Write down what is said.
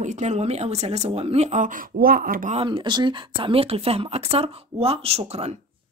و103 و104 من أجل تعميق الفهم أكثر، وشكرا.